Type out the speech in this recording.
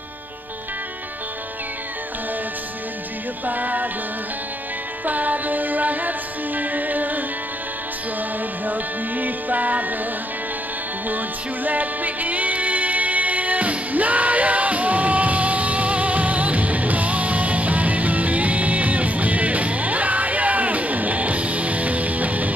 I have sinned, dear Father, Father, I have sinned. Try and help me, Father. Won't you let me in? Liar! Nobody believes me. Liar!